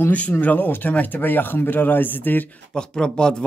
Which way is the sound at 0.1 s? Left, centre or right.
Centre.